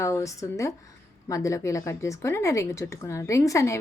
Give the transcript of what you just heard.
వస్తుందో మధ్యలోకి ఇలా కట్ చేసుకొని నేను రింగ్ చుట్టుకున్నాను. రింగ్స్ అనేవి.